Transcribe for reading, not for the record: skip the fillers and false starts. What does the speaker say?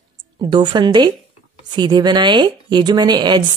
दो फंदे सीधे बनाए। ये जो मैंने एज